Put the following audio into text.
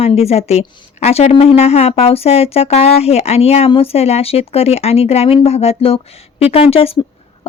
मानली जाते. आषाढ महिना हा पावसाळ्याचा काळ आहे आणि या अमावस्येला शेतकरी आणि ग्रामीण भागात लोक पिकांच्या.